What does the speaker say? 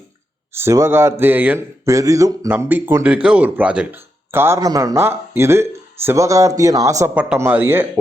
சிவகார்த்திகேயன் பெரிதும் நம்பிக்கொண்டிருக்க ஒரு ப்ராஜெக்ட். காரணம் என்னன்னா, இது சிவகார்த்திகேயன் ஆசைப்பட்ட மாதிரியே.